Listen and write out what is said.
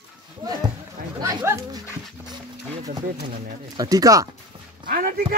टिका।